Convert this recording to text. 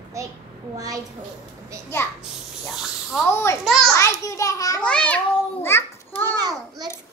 Like wide hole a bit. Yeah. Yeah. Hole. No. Why do they have a hole? Black hole. Let's.